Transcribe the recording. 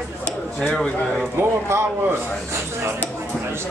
There we go. More power!